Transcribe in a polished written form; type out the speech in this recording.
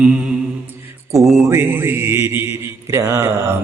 Kooveri Grama.